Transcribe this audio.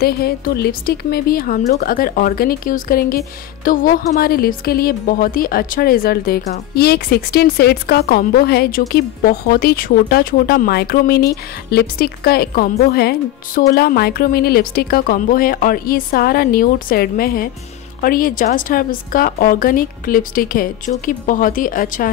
हैं, तो लिपस्टिक में भी हम लोग अगर ऑर्गेनिक यूज़ करेंगे तो वो हमारे लिप्स के लिए बहुत ही अच्छा रिजल्ट देगा। ये एक 16 शेड्स का कॉम्बो है जो कि बहुत ही छोटा छोटा micro mini lipstick का एक कॉम्बो है। 16 micro mini lipstick का कॉम्बो है और ये सारा न्यूड शेड में है और ये जस्ट हर्ब्स का ऑर्गेनिक लिपस्टिक है जो कि बहुत ही अच्छा।